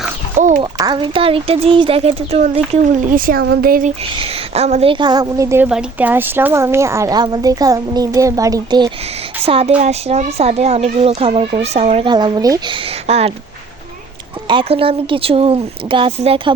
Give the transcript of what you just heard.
ও, আমি তো আরেকটা জিনিস দেখাতে তোমাদেরকে ভুলে গেছি। আমাদের আমাদের খালামণিদের বাড়িতে আসলাম আমি, আর আমাদের খালামণিদের বাড়িতে ছাদে আসলাম। ছাদে অনেকগুলো খামার করছে আমার খালামণি। আর এখন আমি কিছু গাছ দেখাবো।